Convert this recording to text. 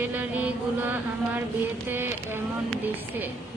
জুয়েলারিগুলা আমার বিয়েতে এমন দিছে।